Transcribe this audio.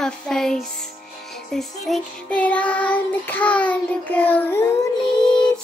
Face. They think that I'm the kind of girl who needs.